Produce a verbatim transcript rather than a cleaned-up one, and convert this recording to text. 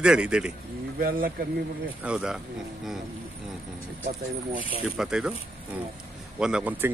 ಇದೇಳಿ ಇದೇಳಿ. ಇವೆಲ್ಲ ಕಮ್ಮಿ ಬಿಡ್ರಿ. ಹೌದಾ? ಹ್ಮ್ ಹ್ಮ್ ಹ್ಮ್ ಹ್ಮ್ ಇಪ್ಪತ್ತೈದು ಮೂವತ್ತು. ಇಪ್ಪತ್ತೈದು. ಹ್ಮ್ ಒಂದು ಒಂದು ತಿಂಗಳು.